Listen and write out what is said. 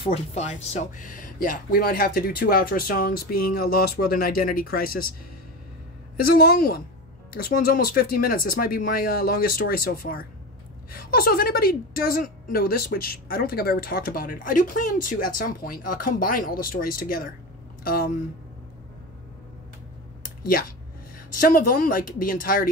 45, so yeah, we might have to do two outro songs, being a Lost World and Identity Crisis. It's a long one. This one's almost 50 minutes. This might be my longest story so far. Also, if anybody doesn't know this, which I don't think I've ever talked about it, I do plan to, at some point, combine all the stories together. Yeah. Some of them, like the entirety